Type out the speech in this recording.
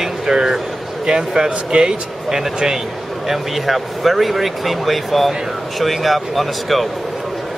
The GaNFET's gate and the drain, and we have very, very clean waveform showing up on the scope.